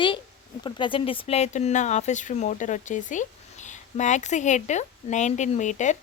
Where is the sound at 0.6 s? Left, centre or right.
Centre.